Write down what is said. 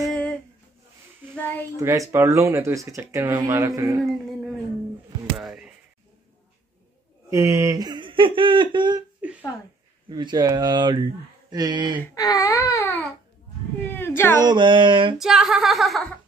Bye. तो guys पढ़ लो, नहीं तो इसके चक्कर में हमारा फिर बाय। बेचारी। जाओ जाओ।